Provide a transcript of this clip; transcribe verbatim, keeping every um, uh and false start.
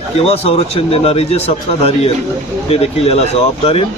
किंवा संरक्षण देणारे जे सत्ताधारी आहेत, ते देखील याला जबाबदार आहेत.